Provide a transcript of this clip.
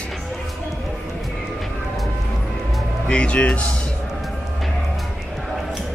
Aegis.